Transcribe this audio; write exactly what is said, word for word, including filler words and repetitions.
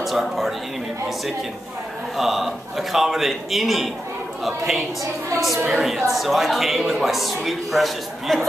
Aren't part of any music can uh, accommodate any uh, paint experience. So I came with my sweet, precious, beautiful.